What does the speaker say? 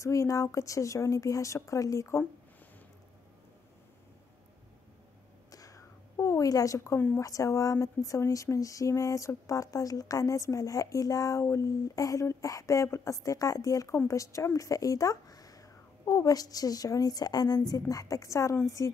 زوينة وكتشجعوني بها، شكرا لكم. وإلى عجبكم المحتوى ما تنسونيش من الجيمات وال partage للقناة مع العائلة والأهل والاحباب والأصدقاء ديالكم باش تعم الفائدة وباش تشجعوني حتى أنا نزيد نحط أكثر ونزيد.